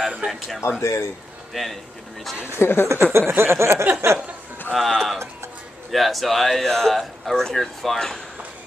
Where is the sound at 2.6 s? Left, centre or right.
Left.